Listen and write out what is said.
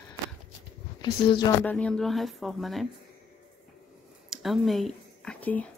Precisa de uma belinha de uma reforma, né? Amei aqui.